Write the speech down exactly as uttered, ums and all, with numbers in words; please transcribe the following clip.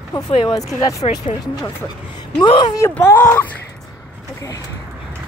Hopefully it was, because that's first person, hopefully. Move, you balls! Okay.